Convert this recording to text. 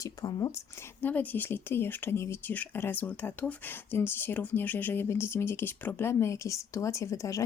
Ci pomóc, nawet jeśli Ty jeszcze nie widzisz rezultatów. Więc dzisiaj również, jeżeli będziecie mieć jakieś problemy, jakieś sytuacje, wydarzenia,